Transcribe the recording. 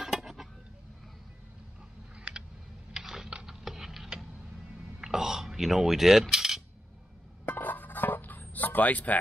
Oh, you know what we did? Spice pack.